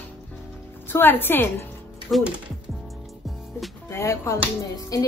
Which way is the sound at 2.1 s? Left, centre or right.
Centre.